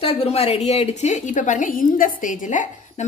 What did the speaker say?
Kurma ready ஆயிடுச்சு. இப்போ பாருங்க, இந்த ஸ்டேஜில் நம்ம